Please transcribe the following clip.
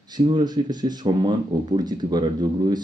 সিংহ রাশির কাছে সম্মান ও পরিচিতি বাড়ার যোগ রয়েছে।